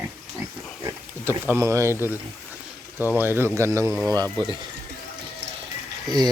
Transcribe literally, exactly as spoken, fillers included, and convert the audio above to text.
Ito pa mga idol. Ito mga idol, ang gandang mga baboy.